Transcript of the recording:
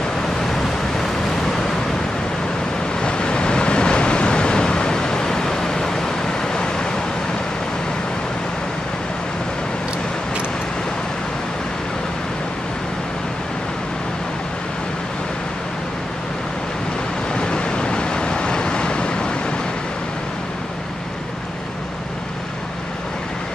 (no speech)